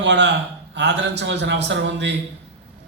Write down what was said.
కూడా ఆదరించవలసిన అవసరం ఉంది.